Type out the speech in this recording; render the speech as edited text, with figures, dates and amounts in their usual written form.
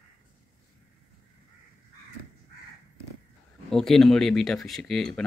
Okay, நம்மளுடைய beta ஃபிஷ்ஷுக்கு இப்போ.